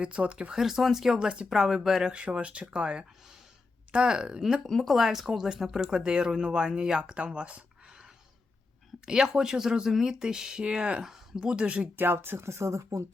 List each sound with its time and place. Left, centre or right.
0.0 s speech: right
0.5 s speech: centre
2.0 s speech: right
4.6 s speech: centre; by 11.9 s right
11.9 s speech: right
12.5 s speech: right